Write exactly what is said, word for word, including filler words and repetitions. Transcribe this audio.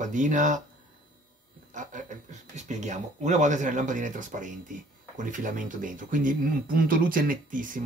Lampadina, eh, eh, spieghiamo, una volta c'erano le lampadine trasparenti con il filamento dentro, quindi un punto luce nettissimo.